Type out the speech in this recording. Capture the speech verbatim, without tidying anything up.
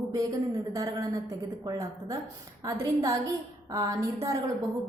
ಬೇಗನೆ ನಿರ್ಧಾರಗಳನ್ನು ತೆಗೆದುಕೊಳ್ಳಾಗ್ತದೆ. ಅದರಿಂದಾಗಿ ಆ ನಿರ್ಧಾರಗಳು ಬಹು.